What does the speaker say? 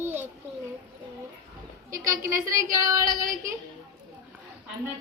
ಈಗ ಆಕಿನ ಹೆಸರೇ ಕೇಳ ಒಳಗಳಿಗೆ.